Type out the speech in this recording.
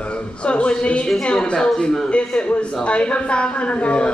So it would need It's been about 2 months. council, if it was Is all. over $500.